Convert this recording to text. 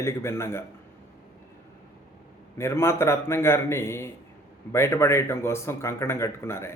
శైలికి భిన్నంగా నిర్మాత రత్నం గారిని బయటపడేయటం కోసం కంకణం కట్టుకున్నారు ఆయన.